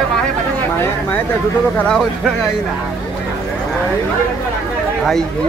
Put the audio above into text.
Maestra, tú solo carajo, gallina. Ay,